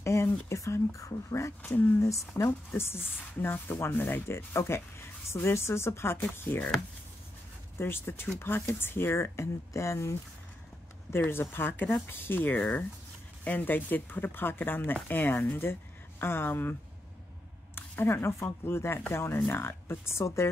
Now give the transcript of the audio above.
And if I'm correct in this, nope, this is not the one that I did. Okay, so this is a pocket here. There's the two pockets here, and then there's a pocket up here, and I did put a pocket on the end. I don't know if I'll glue that down or not, but so